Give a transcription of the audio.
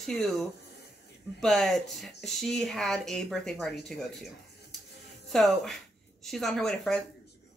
Too, but she had a birthday party to go to. So she's on her way to Fresno.